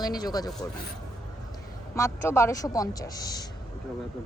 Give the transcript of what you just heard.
অনলাইনে যোগাযোগ করবেন। মাত্র 1250। এটা হবে আপনার।